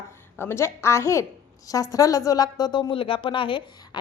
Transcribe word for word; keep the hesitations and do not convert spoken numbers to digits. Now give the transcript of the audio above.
म्हणजे आहेत, शास्त्राला जो लागतो तो मुलगा पण आहे.